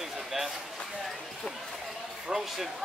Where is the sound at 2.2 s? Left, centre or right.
Centre.